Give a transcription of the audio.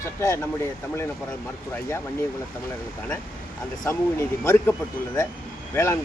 நம்முடைய தமிழின குரல் மருத்துவர் ஐயா வன்னியகுல தமிழர்களுக்கான அந்த சமூக நீதி மறுக்கப்பட்டுள்ளதை வேளாண்.